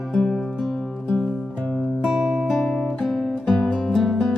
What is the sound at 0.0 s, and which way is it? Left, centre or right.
Music, centre.